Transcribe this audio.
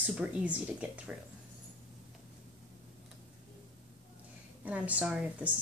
Super easy to get through. And I'm sorry if this